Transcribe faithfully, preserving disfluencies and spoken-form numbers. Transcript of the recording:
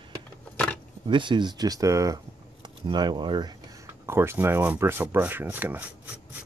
This is just a nylon, coarse nylon bristle brush, and it's gonna